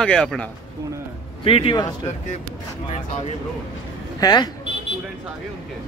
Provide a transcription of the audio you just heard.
गया अपना PT master के स्टूडेंट्स आ गए ब्रो। है स्टूडेंट्स आ गए उनके।